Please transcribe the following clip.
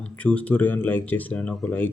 చూస్తూ కానీ లైక్ చేస్తారని ఒక లైక్.